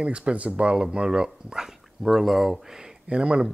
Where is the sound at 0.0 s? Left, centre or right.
Right.